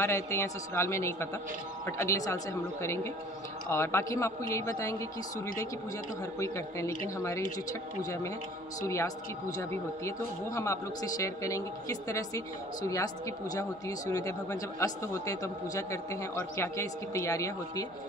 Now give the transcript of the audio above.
रहते हैं या ससुराल में नहीं पता, बट अगले साल से हम लोग करेंगे। और बाकी हम आपको यही बताएंगे कि सूर्योदय की पूजा तो हर कोई करते हैं, लेकिन हमारे जो छठ पूजा में है सूर्यास्त की पूजा भी होती है, तो वो हम आप लोग से शेयर करेंगे कि किस तरह से सूर्यास्त की पूजा होती है। सूर्योदय भगवान जब अस्त होते हैं तो हम पूजा करते हैं और क्या क्या इसकी तैयारियां होती है।